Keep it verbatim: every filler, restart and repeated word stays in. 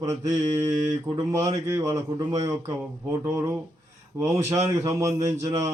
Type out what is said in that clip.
ప్రతి కుటుంబానికి వాళ్ళ కుటుంబం యొక్క ఫోటోలు, వంశానికి సంబంధించిన.